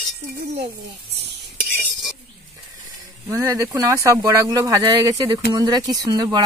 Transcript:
বন্ধুরা দেখুন আমার সব বড়াগুলো ভাজা হয়ে গেছে। দেখুন বন্ধুরা কি সুন্দর বড়া।